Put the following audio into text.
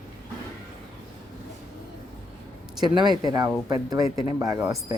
చిన్నవైతే రావు, పెద్దవైతేనే బాగా వస్తాయి.